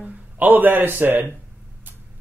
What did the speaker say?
All of that is said,